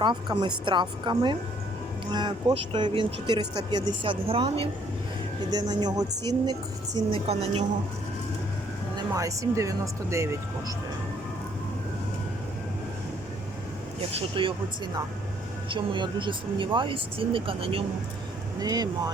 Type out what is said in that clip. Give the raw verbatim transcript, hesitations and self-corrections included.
Травками з травками. Е, Коштує він чотириста п'ятдесят грамів. Іде на нього цінник. Цінника на нього немає. сім дев'яносто дев'ять коштує. Якщо то його ціна. В чому я дуже сумніваюсь, цінника на ньому немає.